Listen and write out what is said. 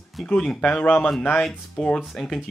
including panorama, night, sports and continuous.